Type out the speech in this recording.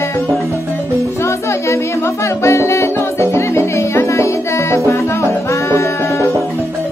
Sonso nyemi mo fal kwele no si tirimini yana inde.